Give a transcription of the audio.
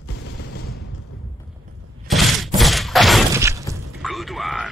Good one.